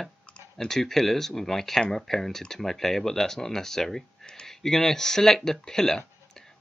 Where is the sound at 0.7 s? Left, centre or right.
Centre.